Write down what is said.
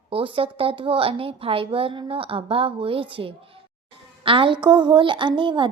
પોષક તત્વો અને ફાઇબરનો અભાવ હોય છે. આલ્કોહોલ અને.